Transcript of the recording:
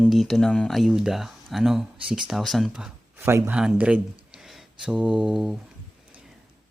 Dito ng ayuda, ano, 6,500. So,